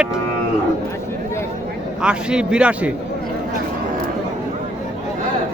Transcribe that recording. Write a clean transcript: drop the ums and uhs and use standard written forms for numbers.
80 82।